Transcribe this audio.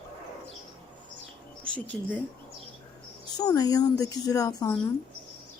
Bu şekilde. Sonra yanındaki zürafanın